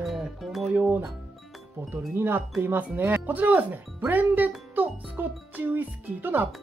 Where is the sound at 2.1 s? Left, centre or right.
Right.